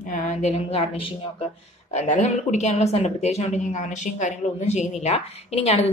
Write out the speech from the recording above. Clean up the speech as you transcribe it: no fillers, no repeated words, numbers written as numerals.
എന്തെങ്കിലും ഗാർണിഷിങ്ങോ ഒക്കെ. എന്തായാലും നമ്മൾ കുടിക്കാനുള്ള സാധനം, പ്രത്യേകിച്ച് കൊണ്ട് ഞാൻ ഗാർണിഷിങ് കാര്യങ്ങളൊന്നും ചെയ്യുന്നില്ല. ഇനി ഞാനത്.